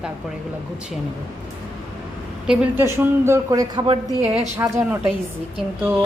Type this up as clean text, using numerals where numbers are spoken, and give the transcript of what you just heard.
তারপর এগুলো গুছিয়ে নেব। টেবিলটা সুন্দর করে খাবার দিয়ে সাজানোটা ইজি, কিন্তু